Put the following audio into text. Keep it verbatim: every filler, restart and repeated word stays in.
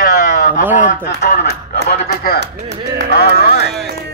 Uh, Amarante tournament. About a big hand. All right.